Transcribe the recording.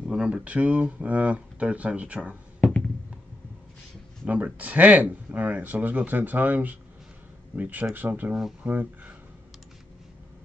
Number 2, third time's a charm. Number 10. All right, so let's go 10 times. Let me check something real quick.